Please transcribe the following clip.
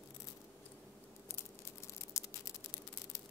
(no speech)